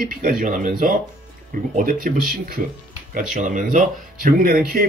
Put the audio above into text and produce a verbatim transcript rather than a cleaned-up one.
피까지 지원하면서 그리고 Adaptive Sync까지 지원하면서 제공되는 케이블.